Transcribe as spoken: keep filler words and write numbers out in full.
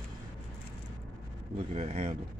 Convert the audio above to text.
Look at that handle.